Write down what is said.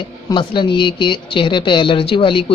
मसलन ये कि चेहरे पे एलर्जी वाली कोई।